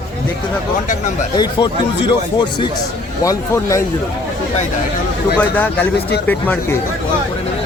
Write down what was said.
দেখতে থাকো। Contact number? 8420461490। টুকাইদা, এটা হলো টুকাইদা Galiff street pet market. Call করে নেবে।